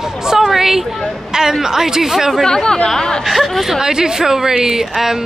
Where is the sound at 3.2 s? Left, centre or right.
Centre.